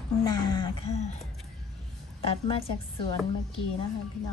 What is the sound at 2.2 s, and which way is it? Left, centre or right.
Speech, centre.